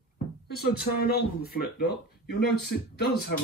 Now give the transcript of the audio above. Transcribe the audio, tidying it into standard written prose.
As I turn on the Flipdot, you'll notice it does have